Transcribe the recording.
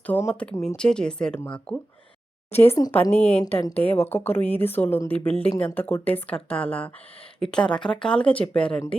స్తోమతకి మించే చేసాడు మాకు. చేసిన పని ఏంటంటే ఒక్కొక్కరు ఈరిసోలుంది, బిల్డింగ్ అంతా కొట్టేసి కట్టాలా, ఇట్లా రకరకాలుగా చెప్పారండి.